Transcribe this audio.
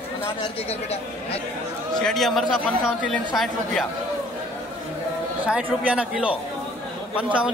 શેડિયા મરસા 55થી લઈને 60 રૂપિયા, 60 રૂપિયાના કિલો, 55.